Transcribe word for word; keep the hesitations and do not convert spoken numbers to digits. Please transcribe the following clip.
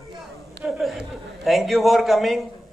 Thank you for coming.